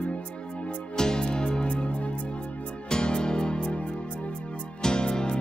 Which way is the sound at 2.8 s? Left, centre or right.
Left.